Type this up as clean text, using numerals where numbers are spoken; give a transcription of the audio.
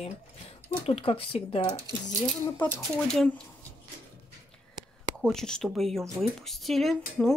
Ну, тут, как всегда, Зева на подходе. Хочет, чтобы ее выпустили. Ну,